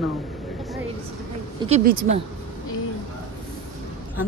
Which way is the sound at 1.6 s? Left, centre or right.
Centre.